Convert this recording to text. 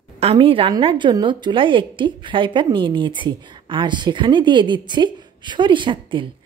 আমি রান্নার জন্য চুলায় একটি ফ্রাই প্যান নিয়ে নিয়েছি আর সেখানে দিয়ে দিচ্ছি সরিষার তেল।